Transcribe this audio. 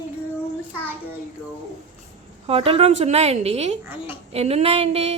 Rooms, hotel rooms. Hotel rooms ఉన్నాయండి? ఉన్నాయి. ఎన్ని ఉన్నాయండి?